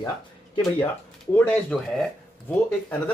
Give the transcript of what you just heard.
कि भैया O dash जो है वो एक अनदर।